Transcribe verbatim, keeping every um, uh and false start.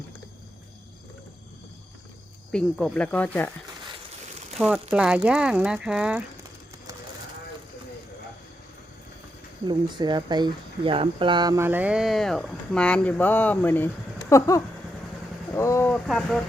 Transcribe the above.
ปิ้งกบแล้วก็จะ ทอดปลาย่างนะคะ ลุงเสือไปยามปลามาแล้ว มานอยู่บ่มือนี้ โอ้ขับรถ